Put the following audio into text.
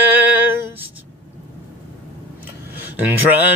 And try.